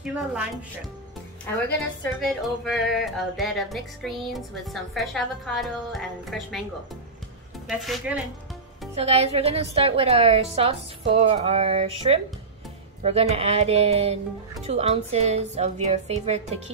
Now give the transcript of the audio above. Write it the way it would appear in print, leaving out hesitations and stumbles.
Tequila lime shrimp. And we're gonna serve it over a bed of mixed greens with some fresh avocado and fresh mango. Let's get grilling. So guys, we're gonna start with our sauce for our shrimp. We're gonna add in 2 ounces of your favorite tequila.